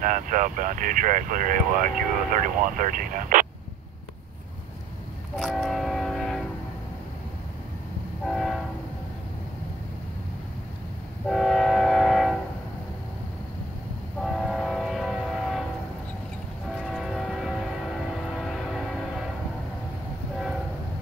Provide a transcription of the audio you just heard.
9 southbound, 2 track clear AYQ 3113 now.